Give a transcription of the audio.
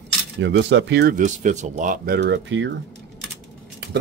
You know, this up here, this fits a lot better up here. But